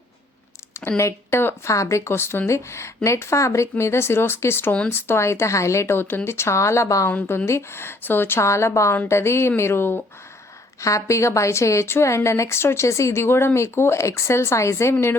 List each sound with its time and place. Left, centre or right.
0.9 s a woman's voice: left
7.1 s speech: left
10.8 s a woman's voice: left